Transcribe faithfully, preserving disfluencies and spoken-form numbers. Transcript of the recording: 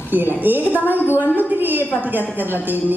කියලා. ඒක තමයි ගුවන් විදුලියේ පටිගත කරලා තියෙන්නේ.